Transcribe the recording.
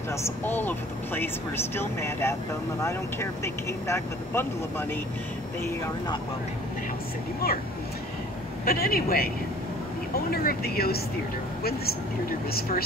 Us all over the place. We're still mad at them, and I don't care if they came back with a bundle of money. They are not welcome in the house anymore. But anyway, the owner of the Yost Theater, when this theater was first